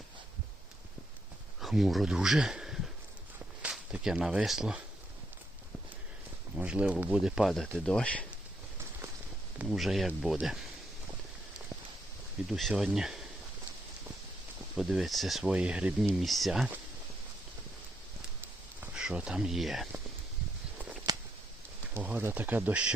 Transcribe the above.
Хмуро дуже. Таке нависло. Можливо, буде падати дощ. Ну, вже як буде. Піду сьогодні подивитися свої грибні місця. Що там є. Погода така дощова.